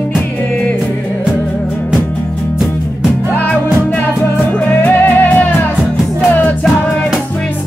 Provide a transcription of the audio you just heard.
In the air. I will never rest. The tide is.